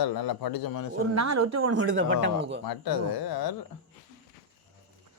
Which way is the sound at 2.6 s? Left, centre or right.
Left.